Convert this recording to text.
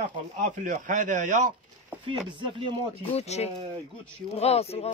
آخر à fleurs هذايا فيه بزاف les motifs. غوتشي. الغوتشي. ال rose.